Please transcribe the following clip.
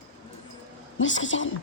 Umalis ka dyan.